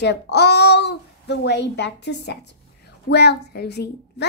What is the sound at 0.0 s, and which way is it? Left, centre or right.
A child's voice, left.